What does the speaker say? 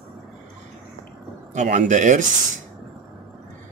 طبعا ده earth.